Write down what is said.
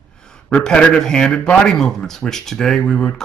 Repetitive hand and body movements, which today we would